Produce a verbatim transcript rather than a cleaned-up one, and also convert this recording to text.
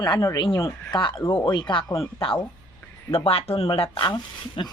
Ano rin yung kaluoy kakong tao? Gabaton malatang.